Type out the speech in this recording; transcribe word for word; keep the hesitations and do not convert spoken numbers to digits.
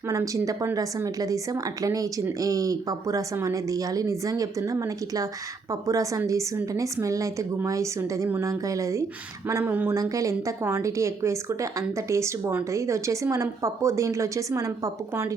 మనం చింతపండు రసం ఎట్లా తీసాం అట్లనే ఈ చి ఈ పప్పు రసం అనేది తీయాలి. నిజంగా చెప్తున్నా, మనకి ఇట్లా పప్పు రసం తీస్తుంటేనే స్మెల్ అయితే గుమాయిస్తుంటుంది మునంకాయలది. మనం మునంకాయలు ఎంత క్వాంటిటీ ఎక్కువ వేసుకుంటే అంత టేస్ట్ బాగుంటుంది. ఇది వచ్చేసి మనం పప్పు దీంట్లో వచ్చేసి మనం పప్పు క్వాంటిటీ.